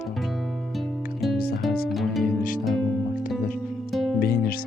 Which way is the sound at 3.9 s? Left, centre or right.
Centre.